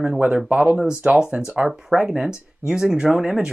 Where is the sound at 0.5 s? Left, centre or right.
Right.